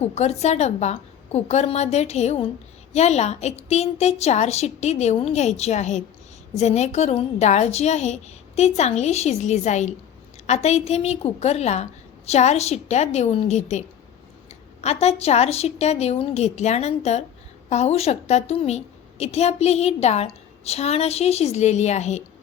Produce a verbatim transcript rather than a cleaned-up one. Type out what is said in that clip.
कुकरचा डब्बा कुकरमध्ये ठेवून याला एक तीन ते चार शिट्टी देऊन घ्यायची आहेत, जेणेकरून डाळ जी आहे ती चांगली शिजली जाईल. आता इथे मी कुकरला चार शिट्ट्या देऊन घेते. आता चार शिट्ट्या देऊन घेतल्यानंतर पाहू शकता तुम्ही, इथे आपली ही डाळ छान अशी शिजलेली आहे.